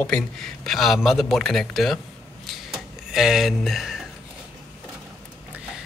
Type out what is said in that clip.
4-pin motherboard connector, and